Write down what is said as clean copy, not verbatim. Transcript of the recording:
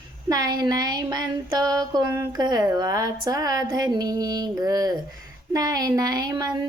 नाही नाही म्हणतो कुंकवाचा धनी ग, नाही नाही.